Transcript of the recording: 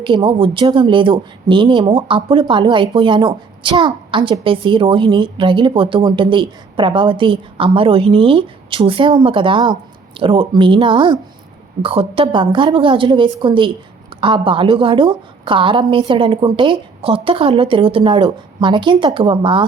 కొడుకేమో ఉద్యోగం లేదు, నేనేమో అప్పుల పాలు అయిపోయాను ఛా అని చెప్పేసి రోహిణి రగిలిపోతూ ఉంటుంది. ప్రభావతి, అమ్మ రోహిణి చూసావమ్మ కదా, మీనా కొత్త బంగారపు గాజులు వేసుకుంది. ఆ బాలుగాడు కారు అమ్మేశాడు అనుకుంటే కొత్త కారులో తిరుగుతున్నాడు. మనకేం తక్కువమ్మా?